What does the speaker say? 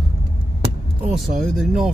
Also, the